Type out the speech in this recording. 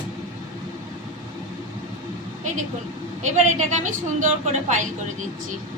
এই দেখুন, এবার এটাকে আমি সুন্দর করে পাইল করে দিচ্ছি।